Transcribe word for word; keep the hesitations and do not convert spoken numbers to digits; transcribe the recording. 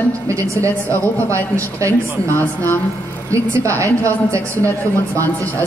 Mit den zuletzt europaweiten strengsten Maßnahmen liegt sie bei eintausendsechshundertfünfundzwanzig.